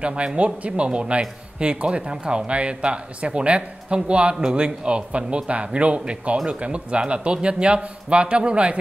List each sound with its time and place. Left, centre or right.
0.0 s speech: right